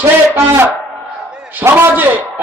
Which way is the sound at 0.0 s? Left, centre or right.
Right.